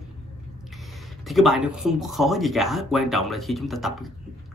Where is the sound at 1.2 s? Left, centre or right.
Centre.